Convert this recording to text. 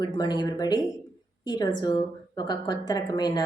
Good morning everybody. ఈరోజు ఒక కొత్త రకమైన